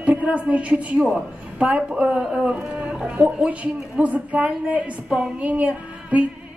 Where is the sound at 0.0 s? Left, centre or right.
Right.